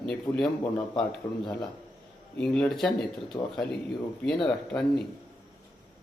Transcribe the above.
Napoleon बोनापार्टकडून झाला. इंग्लंडच्या नेतृत्वाखाली युरोपियन राष्ट्रांनी.